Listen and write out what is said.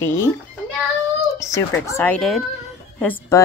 Super excited. His